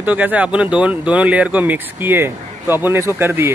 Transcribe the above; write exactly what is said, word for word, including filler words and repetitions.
तो कैसे अपन ने दोनों दोनों लेयर को मिक्स किए तो अपन ने इसको कर दिए।